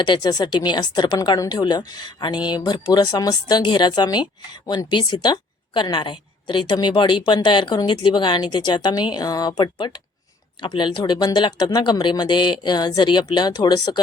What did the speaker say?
त्याच्यासाठी मी अस्तर पण काढून ठेवलं आणि भरपूर असा मस्त घेराचा मी वन पीस इथं करणार आहे. तर इथं मी बॉडी पण तयार करून घेतली बघा आणि त्याच्या आता मी पटपट आपल्याला थोडे बंद लागतात ना कमरेमध्ये, जरी आपलं थोडंसं.